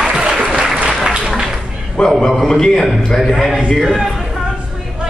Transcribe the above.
Well, welcome again. Glad to have you here.